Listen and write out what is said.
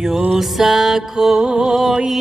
よさこい。